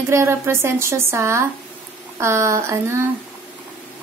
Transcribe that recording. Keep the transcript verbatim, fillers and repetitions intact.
Nagre-represent siya sa, uh, ano,